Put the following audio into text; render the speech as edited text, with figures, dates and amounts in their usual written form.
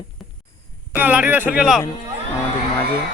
লাঠিটা সরিয়ে লাও। আমাদের মাঝে।